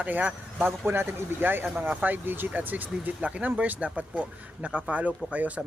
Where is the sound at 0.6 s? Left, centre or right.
Right.